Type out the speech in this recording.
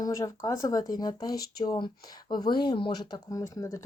Може вказувати і на те, що ви можете комусь надати.